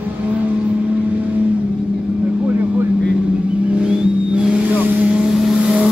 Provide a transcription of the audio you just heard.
Julio, Julio.